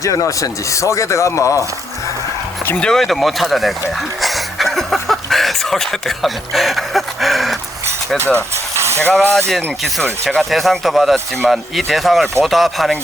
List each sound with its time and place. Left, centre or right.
0.0 s speech: left
2.8 s speech: centre
4.2 s a sound: centre
8.2 s speech: right
9.5 s speech: centre